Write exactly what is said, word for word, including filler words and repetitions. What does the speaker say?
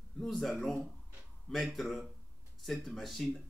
Nous allons mettre cette machine.